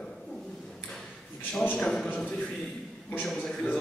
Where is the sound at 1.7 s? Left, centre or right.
Centre.